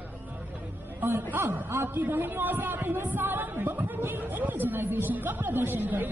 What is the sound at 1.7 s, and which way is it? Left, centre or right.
Speech, right.